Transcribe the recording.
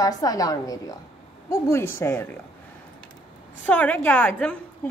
Alarm veriyor. Bu işe yarıyor. Sonra geldim.